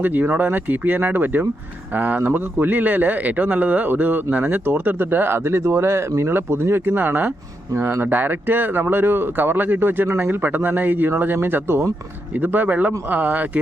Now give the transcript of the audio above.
ജീവനോടെ തന്നെ കീപ്പ് ചെയ്യാനായിട്ട് പറ്റും. നമുക്ക് കൊല്ലില്ലേൽ ഏറ്റവും നല്ലത് ഒരു നനഞ്ഞ തോർത്തെടുത്തിട്ട് അതിലിതുപോലെ മീനുകളെ പൊതിഞ്ഞ് വെക്കുന്നതാണ്. ഡയറക്റ്റ് നമ്മളൊരു കവറിലൊക്കെ ഇട്ട് വെച്ചിട്ടുണ്ടെങ്കിൽ പെട്ടെന്ന് തന്നെ ഈ ജീവനുള്ള ചെമ്മീൻ ചത്തുപോകും. ഇതിപ്പോൾ വെള്ളം.